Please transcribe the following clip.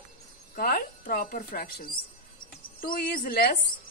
Called proper fractions. 2 is less.